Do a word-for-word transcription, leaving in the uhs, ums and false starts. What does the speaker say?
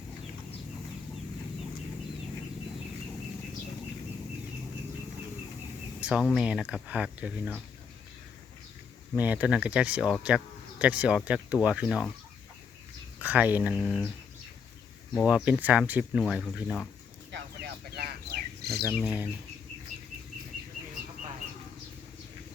สองแม่นะก็พักอยู่พี่น้อง แม่ตัวนั้นก็จักสิออกจักจักสิออกจากตัวพี่น้อง ไข่นั่น บอกว่าเป็นสามสิบหน่วยพุ่นพี่น้อง เจ้าบ่ได้เอาไปล่างไว้ แล้วก็แม่นี่ เข้าไป